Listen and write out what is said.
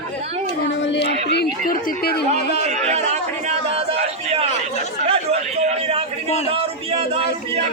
અને ઓલી આ પ્રિન્ટ કુર્તી પહેરીને. રાખડીના 10 રૂપિયા, 150 વાળી રાખડીના 10 રૂપિયા, 10 રૂપિયા.